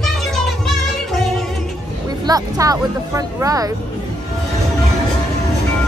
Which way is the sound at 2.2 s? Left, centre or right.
Centre.